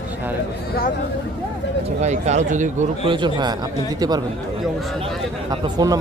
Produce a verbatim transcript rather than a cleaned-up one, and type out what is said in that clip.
সাড়ে পাঁচ। আচ্ছা ভাই, কারো যদি গরু প্রয়োজন হয় আপনি দিতে পারবেন তো? অবশ্যই। আপনার ফোন নাম্বার।